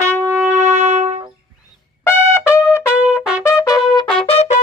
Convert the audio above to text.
(no speech)